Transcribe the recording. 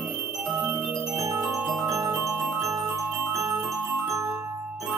(no speech)